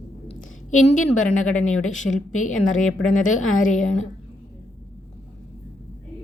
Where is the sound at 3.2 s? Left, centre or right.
Left.